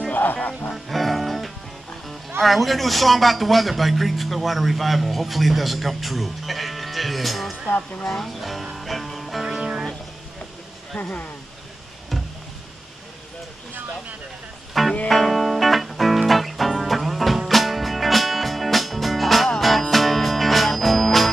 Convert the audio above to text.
Yeah. All right, we're going to do a song about the weather by Creedence Clearwater Revival. Hopefully it doesn't come true. It did. Yeah. Won't stop the rain. Yeah.